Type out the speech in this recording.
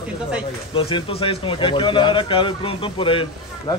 206. 206, como que aquí van a ver acá, le preguntan por ahí.